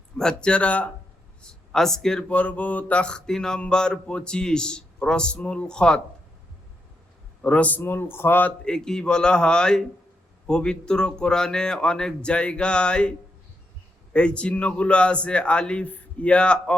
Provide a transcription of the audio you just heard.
বাচ্চারা, আজকের পর্ব তাখতি নম্বর 25, রসমুল খত। রসমুল খত একই বলা হয়। পবিত্র কোরআনে অনেক জায়গায় এই চিহ্নগুলো আছে, আলিফ, ইয়া,।